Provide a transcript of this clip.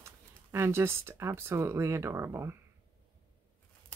And just absolutely adorable.